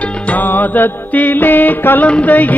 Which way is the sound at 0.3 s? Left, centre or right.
Left.